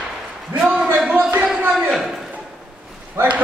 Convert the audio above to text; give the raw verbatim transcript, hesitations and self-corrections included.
Deu, mas gol aqui, meu amigo. Vai.